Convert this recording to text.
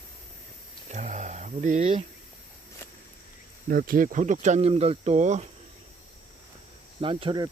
자, 우리 이렇게 구독자님들도 난초를.